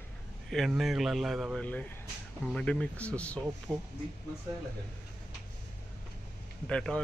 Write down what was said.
ಎಣ್ಣೆಗಳೆಲ್ಲ ಇದಾವೆ ಇಲ್ಲಿ. Medimix soap, Dettol.